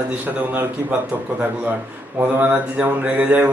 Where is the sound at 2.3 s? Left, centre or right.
Right.